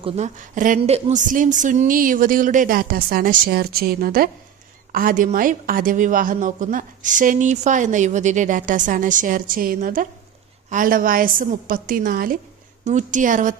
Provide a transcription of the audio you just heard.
രണ്ട് മുസ്ലിം സുന്നി യുവതികളുടെ ഡാറ്റാസാണ് ഷെയർ ചെയ്യുന്നത്. ആദ്യമായി ആദ്യ വിവാഹം നോക്കുന്ന ഷെനീഫ എന്ന യുവതിയുടെ ഡാറ്റാസാണ് ഷെയർ ചെയ്യുന്നത്. ആളുടെ വയസ്സ് 34, 160.